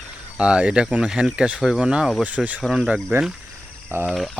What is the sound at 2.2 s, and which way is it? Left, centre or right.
Speech, right.